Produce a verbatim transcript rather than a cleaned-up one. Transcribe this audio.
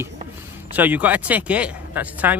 So you've got a ticket, that's the time.